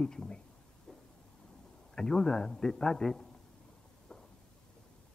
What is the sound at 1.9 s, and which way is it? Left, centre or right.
A man's voice, centre.